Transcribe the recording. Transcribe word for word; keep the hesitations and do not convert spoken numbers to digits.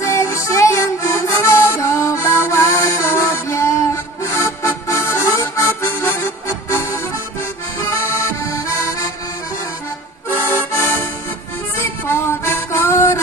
Żeby się Janku spodobała tobie. Sypon.